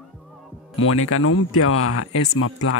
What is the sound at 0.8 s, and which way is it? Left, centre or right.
Speech, left.